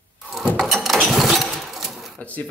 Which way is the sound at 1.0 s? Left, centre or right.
Centre.